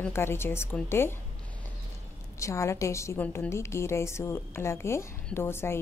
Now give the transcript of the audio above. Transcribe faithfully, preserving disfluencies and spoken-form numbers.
Curry చేసుకుంటే చాలా టేస్టీగా ఉంటుంది. గీ రైసు అలాగే దోశ.